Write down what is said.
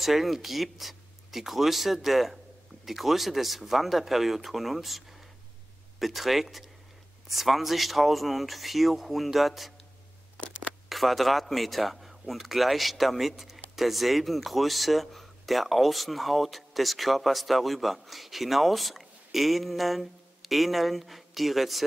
Zellen gibt. Die Größe des Wanderperitoneums beträgt 20.400 Quadratmeter und gleicht damit derselben Größe der Außenhaut des Körpers darüber hinaus ähneln die